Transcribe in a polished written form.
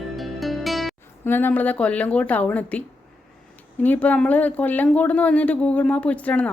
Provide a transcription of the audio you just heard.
അങ്ങനെ നമ്മളത് കൊല്ലങ്കോട് ടൗൺ എത്തി. ഇനിയിപ്പോൾ നമ്മൾ കൊല്ലങ്കോട് എന്ന് പറഞ്ഞിട്ട് ഗൂഗിൾ മാപ്പ് വെച്ചിട്ടാണ്.